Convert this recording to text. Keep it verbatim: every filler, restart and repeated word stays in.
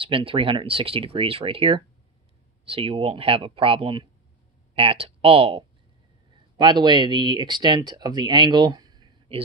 Spin three hundred sixty degrees right here, so you won't have a problem at all. By the way, the extent of the angle is